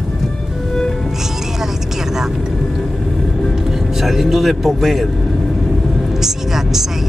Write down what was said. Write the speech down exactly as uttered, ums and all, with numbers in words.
Gire a la izquierda. Saliendo de Pomer. Siga seis.